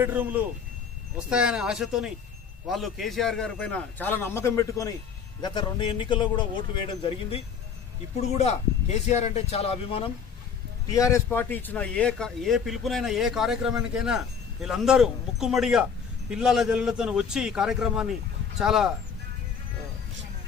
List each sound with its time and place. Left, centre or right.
0.0 s a man's voice: centre